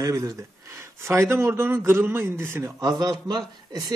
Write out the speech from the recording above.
Saydam ortamın kırılma indisini azaltma.